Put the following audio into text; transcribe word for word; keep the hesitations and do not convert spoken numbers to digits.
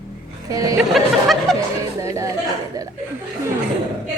ಕೆರೆ ದಡ, ಕೆರೆ ದಡ, ಕೆರೆ ದಡ.